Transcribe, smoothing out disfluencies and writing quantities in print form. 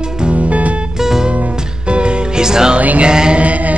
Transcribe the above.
He's gnawing at.